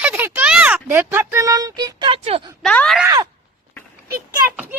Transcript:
내 거야! 내 파트너는 피카츄! 나와라! 피카츄!